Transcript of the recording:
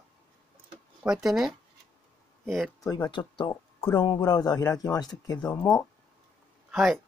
こうやってね、今ちょっと Chrome ブラウザを開きましたけども、はい。